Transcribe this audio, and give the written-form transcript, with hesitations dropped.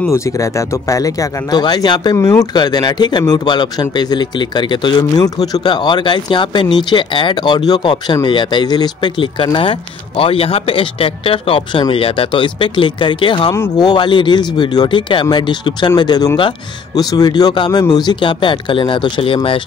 Music रहता है। तो पहले क्या करना है, तो गाइस यहाँ पे म्यूट कर देना, ठीक है। म्यूट वाला ऑप्शन पे इजीली क्लिक करके तो ये म्यूट हो चुका है। और गाइस यहाँ पे नीचे ऐड ऑडियो का ऑप्शन मिल जाता है, इजीली इस पर क्लिक करना है। और यहाँ पे स्ट्रक्चर का ऑप्शन मिल जाता है, तो इस पर क्लिक करके हम वो वाली रील्स वीडियो, ठीक है, मैं डिस्क्रिप्शन में दे दूंगा, उस वीडियो का हमें म्यूजिक यहाँ पे ऐड कर लेना है। तो चलिए मैं